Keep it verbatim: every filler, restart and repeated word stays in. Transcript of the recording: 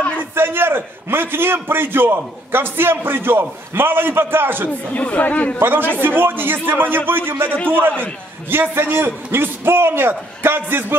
Милиционеры, мы к ним придем, ко всем придем, мало не покажется. Потому что сегодня, если мы не выйдем на этот уровень, если они не вспомнят, как здесь было.